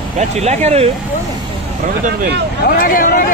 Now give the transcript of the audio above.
क्या चिल्ला क्या रहे हो? प्रणोदन वेल। और आगे, और आगे।